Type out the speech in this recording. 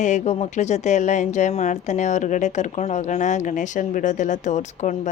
ಹೇಗೋ ಮಕ್ಳ ಜೊತೆ ಎಲ್ಲ ಎಂಜಾಯ್ ಮಾಡ್ತಾನೆ, ಹೊರಗಡೆ ಕರ್ಕೊಂಡು ಹೋಗೋಣ, ಗಣೇಶನ್ ಬಿಡೋದೆಲ್ಲ ತೋರಿಸ್ಕೊಂಡು.